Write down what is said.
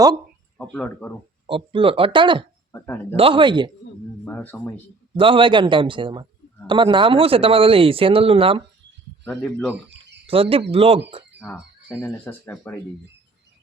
Blog upload કરું. Upload અટાણે? અટાણે. 10 વાગે? મારો સમય છે. 10 વાગ્યાનો ટાઈમ છે તમારે. તમારું નામ શું છે? તમારું ઓલી ચેનલનું નામ? પ્રદીપ બ્લોગ. પ્રદીપ બ્લોગ. હા, ચેનલને સબસ્ક્રાઈબ કરી દેજો.